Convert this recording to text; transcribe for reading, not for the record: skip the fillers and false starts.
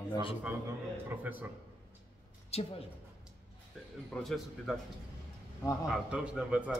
Salut, salut, domnul profesor. Ce faci, mă? În procesul didactic. Aha. Al tău și de învățare.